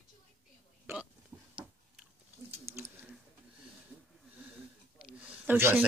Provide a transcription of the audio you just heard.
Lotion.